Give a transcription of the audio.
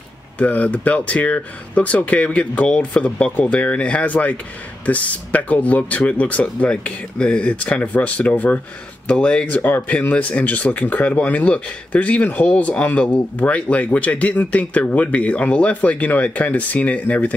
The belt here looks okay. We get gold for the buckle there, and it has like this speckled look to it. Looks like it's kind of rusted over. The legs are pinless and just look incredible. I mean, look, there's even holes on the right leg, which I didn't think there would be. On the left leg, you know, I had kind of seen it and everything.